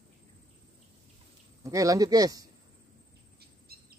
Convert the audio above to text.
Oke, lanjut guys.